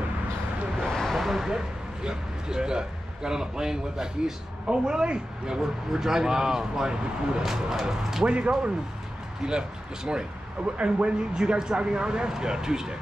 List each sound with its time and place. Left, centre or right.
0.8 s a sound: centre
2.0 s speech: centre
5.6 s speech: centre
8.3 s speech: right